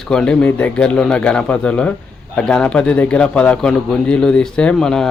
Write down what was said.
మీ దగ్గరలో ఉన్న గణపతిలో ఆ గణపతి దగ్గర 11 గుంజీలు తీస్తే మన.